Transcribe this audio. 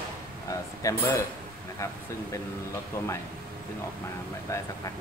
Scrambler นะครับ ซึ่งเป็นรถตัวใหม่ ซึ่งออกมาได้สักพัก